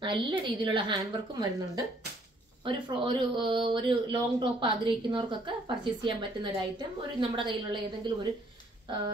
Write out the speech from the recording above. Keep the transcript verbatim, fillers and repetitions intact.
നല്ല രീതിയിലുള്ള ഹാൻഡ് വർക്കും വരുന്നുണ്ട്. ഒരു ഫ്രോ ഒരു ഒരു ലോങ് ടോപ്പ് ആഗ്രഹിക്കുന്നവർക്കൊക്കെ പർച്ചേസ് ചെയ്യാൻ പറ്റുന്ന ഒരു ഐറ്റം. ഒരു നമ്മുടെ കയ്യിലുള്ള ഏതെങ്കിലും ഒരു.